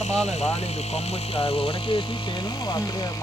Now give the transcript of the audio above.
బాగాలేదు. కొమ్మ ఉడకేసి చేను అప్పుడే.